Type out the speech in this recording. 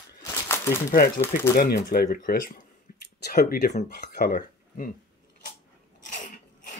If we compare it to the pickled onion flavoured crisp, totally different colour.